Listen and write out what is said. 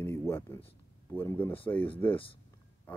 Need weapons. But what I'm going to say is this.